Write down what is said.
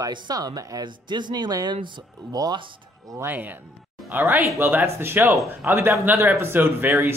By some as Disneyland's Lost Land. All right, well, that's the show. I'll be back with another episode very